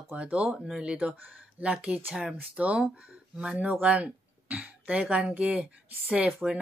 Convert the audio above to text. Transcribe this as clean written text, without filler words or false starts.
Koa toh, nohoile toh lucky charms toh manu khan tai khan ke save kurina.